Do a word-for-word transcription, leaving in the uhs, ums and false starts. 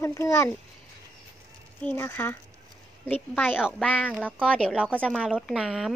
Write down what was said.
เพื่อนๆ นี่นะคะ ลิบใบออกบ้าง แล้วก็เดี๋ยวเราก็จะมารดน้ำ